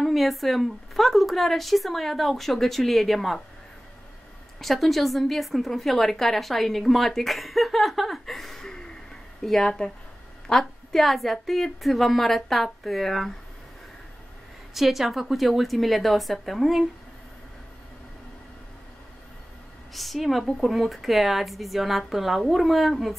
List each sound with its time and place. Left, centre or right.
0.0 s a woman's voice: centre
4.6 s a woman's voice: centre
14.7 s a woman's voice: centre
19.9 s a woman's voice: centre